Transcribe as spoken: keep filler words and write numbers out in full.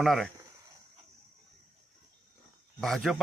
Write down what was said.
होणार आहे. भाजपा.